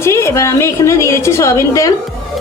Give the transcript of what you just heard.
এবার আমি এখানে দিয়ে দিচ্ছি সয়াবিন তেল।